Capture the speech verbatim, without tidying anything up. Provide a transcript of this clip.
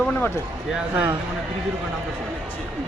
মাঠে। হ্যাঁ। মানে ব্রিজের উপর নামতেছে।